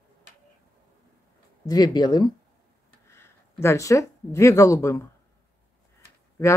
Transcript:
2 белым. Дальше 2 голубым.